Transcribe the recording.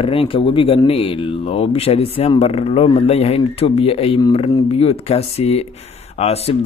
Xireenka webiga Niil oo bisha Disembar loo madlan yahay in Itoobiya ay marin biyoodkaasi si.